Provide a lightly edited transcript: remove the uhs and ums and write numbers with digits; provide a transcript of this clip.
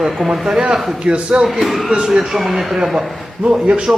коментарях, QSL-ки відписую, якщо мені треба. Ну, якщо